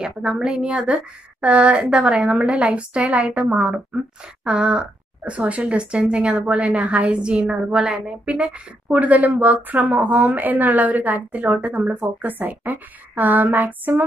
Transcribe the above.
അപ്പോൾ നമ്മളിനി അത് എന്താ പറയുക, നമ്മുടെ ലൈഫ് സ്റ്റൈലായിട്ട് മാറും. സോഷ്യൽ ഡിസ്റ്റൻസിങ്, അതുപോലെ തന്നെ ഹൈജീൻ, അതുപോലെ തന്നെ പിന്നെ കൂടുതലും work from home എന്നുള്ള ഒരു കാര്യത്തിലോട്ട് നമ്മൾ ഫോക്കസായി. മാക്സിമം.